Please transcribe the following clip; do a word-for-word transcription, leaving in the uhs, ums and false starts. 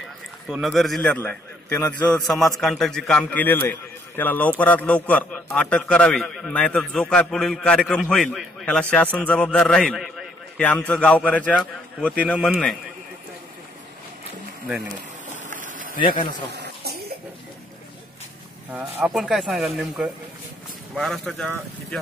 तो नगर जिल्ह्यातला आहे. त्यानं जो समाजकंटक जे काम केलेलं आहे त्याला लवकरात लवकर अटक करावी, नाहीतर जो काय पुढील कार्यक्रम होईल त्याला शासन जबाबदार राहील, हे आमचं गावकऱ्याच्या वतीनं म्हणणं आहे. धन्यवाद. या काय नसराव, आपण काय सांगाल नेमकं? महाराष्ट्राच्या इतिहास.